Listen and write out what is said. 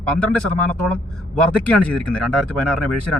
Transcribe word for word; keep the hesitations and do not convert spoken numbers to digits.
പന്ത്രണ്ട് ശതമാനത്തോളം വർദ്ധിക്കുകയാണ് ചെയ്തിരിക്കുന്നത് രണ്ടായിരത്തി പതിനാറിനെ അപേക്ഷിച്ച്.